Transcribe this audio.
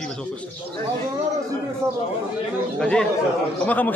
بس وکړو. راځي. مخه.